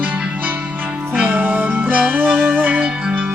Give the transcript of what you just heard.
ความรัก